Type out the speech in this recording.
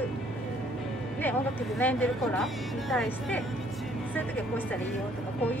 ね、音楽で悩んでる子らに対して、そういう時はこうしたらいいよとか、こうい